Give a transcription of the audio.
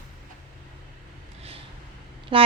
ลาย